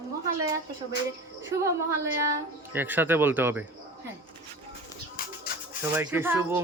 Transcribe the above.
মহালয়া, তো সবাই শুভ মহালয়া। একসাথে বলতে হবে। হ্যাঁ। সবাইকে শুভ।